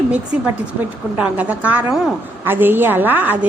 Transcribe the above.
Mixie పట్టించి పెట్టుకుంటాం కదా కారం, అది వేయాలా. అది.